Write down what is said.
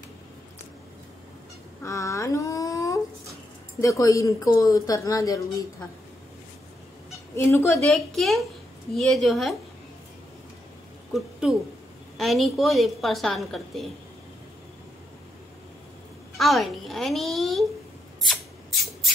आनू देखो, इनको उतरना जरूरी था। इनको देख के ये जो है कुट्टू एनी को परेशान करते हैं। आओ एनी, एनी।